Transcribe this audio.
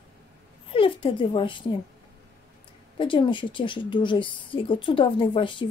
Ale wtedy właśnie będziemy się cieszyć dłużej z jego cudownych właściwości.